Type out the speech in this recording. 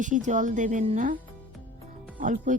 বেশি জল দেবেন না, অল্প।